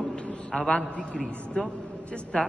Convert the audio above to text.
Avanti Cristo, ce sta.